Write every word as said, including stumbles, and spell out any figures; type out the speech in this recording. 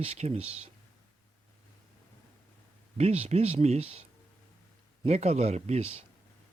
Biz kimiz? Biz biz miyiz? Ne kadar biz?